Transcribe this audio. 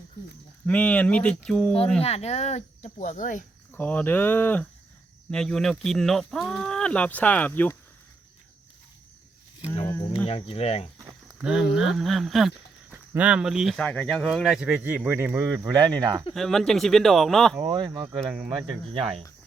แม่นมีแต่จูม ขออนุญาตเด้อ จะปวกเอ้ย ขอเด้อ แนวอยู่แนวกินเนาะ ป๊าด ลาบซาบอยู่ เนาะ บ่มีหยังกินแลง งาม งาม งาม งาม งามอีหลี ใช่ก็ยังเฮิงได้สิไปจีบมื้อนี้มื้ออื่นพู้นแหล้วนี่นะ มันจังสิเป็นดอกเนาะ โอ้ย มันกำลัง มันจังสิใหญ่